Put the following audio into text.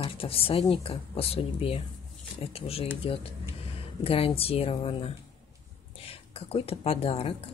Карта всадника по судьбе. Это уже идет гарантированно. Какой-то подарок.